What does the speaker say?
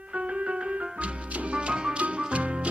(no speech)